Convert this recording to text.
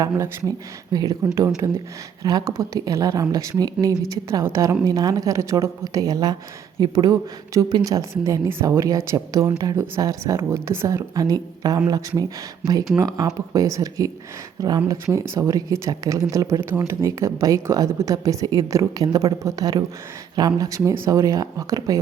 రామలక్ష్మి వేడుకుంటూ ఉంటుంది. రాకపోతే ఎలా రామలక్ష్మి, నీ విచిత్ర అవతారం మీ నాన్నగారు చూడకపోతే ఎలా, ఇప్పుడు చూపించాల్సిందే అని శౌర్య చెప్తూ ఉంటాడు. సార్ సార్ వద్దు సార్ అని రామలక్ష్మి బైక్ను ఆపకపోయేసరికి రామలక్ష్మి శౌర్యకి చక్కరగింతలు పెడుతూ ఉంటుంది. ఇక బైక్ అదుపు తప్పేసి ఇద్దరు కింద పడిపోతారు. రామలక్ష్మి శౌర్య ఒకరిపై.